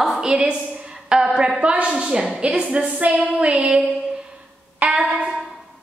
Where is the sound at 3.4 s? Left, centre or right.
Right.